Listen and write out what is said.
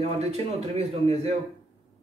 De ce nu a trimis Dumnezeu?